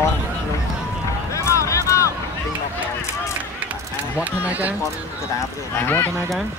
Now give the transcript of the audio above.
វឌ្ឍនាការ វឌ្ឍនាការ។